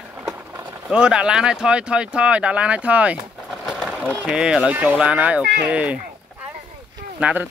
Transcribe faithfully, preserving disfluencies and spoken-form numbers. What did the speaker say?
អឺដាក់ឡានឲ្យថយថយថយដាក់ឡានឲ្យថយ។ OK ឥឡូវចូលឡានហើយ។ OK ណាត្រូវ។